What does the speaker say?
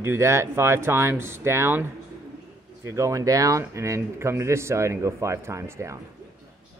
Do that 5 times down if you're going down, and then come to this side and go 5 times down.